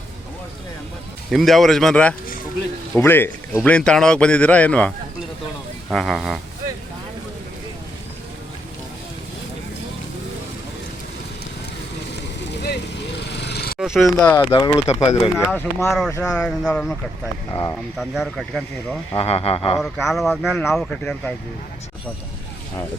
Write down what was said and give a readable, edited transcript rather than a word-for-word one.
ನಿಮ್ದು ಯಾವ ಯಜಮಾನ್ರ? ಹುಬ್ಳಿ. ಹುಬ್ಳಿಯಿಂದ ತಗೊಂಡೋಗಿ ಬಂದಿದ್ದೀರಾ ಏನು? ಹಾಂ ಹಾಂ ಹಾಂ. ವರ್ಷದಿಂದ ದನಗಳು ತರ್ತಾ ಇದ್ದೀರಾ ಅಲ್ಲಿಗೆ? ನಾವು ಸುಮಾರು ವರ್ಷದಿಂದಲೂ ಕಟ್ತಾ ಇದ್ವಿ. ನಮ್ಮ ತಂದೆಯವರು ಕಟ್ಕೊಂತಿದ್ರು. ಹಾಂ ಹಾಂ ಹಾಂ ಹಾಂ. ಅವರು ಕಾಲವಾದ್ಮೇಲೆ ನಾವು ಕಟ್ಕೊಂತ ಇದ್ವಿ. ಹಾಂ.